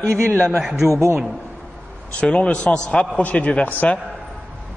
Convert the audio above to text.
Selon le sens rapproché du verset,